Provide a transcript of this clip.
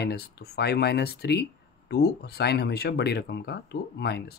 तो 5 माइनस 3 2, और साइन हमेशा बड़ी रकम का तो माइनस।